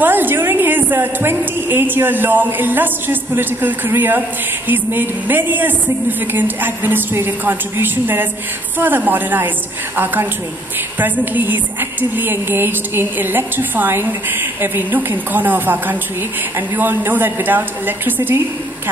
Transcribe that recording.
Well, during his 28-year-long illustrious political career, he's made many a significant administrative contribution that has further modernized our country. Presently, he's actively engaged in electrifying every nook and corner of our country, and we all know that without electricity,